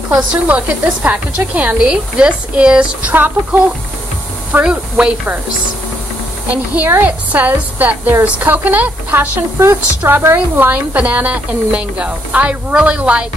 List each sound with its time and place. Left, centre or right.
0.1 s a woman's voice: centre
4.6 s a woman's voice: centre
6.5 s a woman's voice: centre